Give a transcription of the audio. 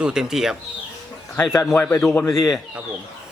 สู้เต็มที่ครับ ให้แฟนมวยไปดูบนเวที ครับผม